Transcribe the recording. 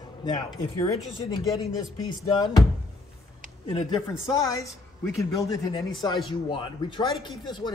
Now, if you're interested in getting this piece done in a different size, we can build it in any size you want. We try to keep this one